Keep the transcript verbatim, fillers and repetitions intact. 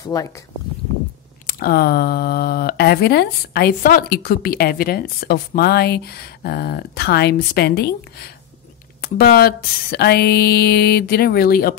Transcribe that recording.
Like uh, evidence. I thought it could be evidence of my uh, time spending, but I didn't really.